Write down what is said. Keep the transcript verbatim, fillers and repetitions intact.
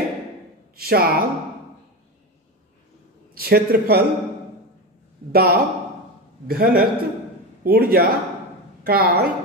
चाल, क्षेत्रफल, दाब, घनत्व, ऊर्जा, कार्य।